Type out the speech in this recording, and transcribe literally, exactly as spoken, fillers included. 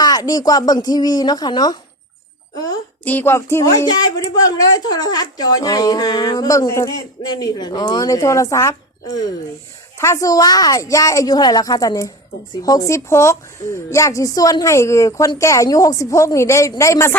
ดีกว่าเบิ่งทีวีเนาะค่ะเนาะ เออ ดีกว่าทีวี โอ้ยยายบ่ได้เบิ่งเลยโทรทัศน์จอใหญ่ฮะ อ๋อเบิ่ง ในในนี่แหละ อ๋อในโทรศัพท์ เออ ถ้าซื้อว่ายายอายุเท่าไหร่แล้วคะตอนนี้ หกสิบ หกสิบหกอยากที่ส่วนให้คนแก่อายุหกสิบหกนี่ได้ได้มา